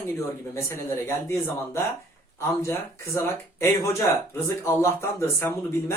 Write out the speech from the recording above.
Geliyor gibi meselelere geldiği zaman da amca kızarak ey hoca, rızık Allah'tandır, sen bunu bilmez.